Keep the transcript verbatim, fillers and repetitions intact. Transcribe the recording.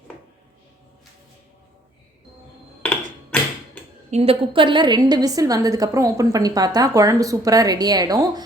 இந்த குக்கரில் ரெண்டு விசில் வந்ததுக்கப்புறம் ஓப்பன் பண்ணி பார்த்தா குழம்பு சூப்பராக ரெடி ஆகிடும்.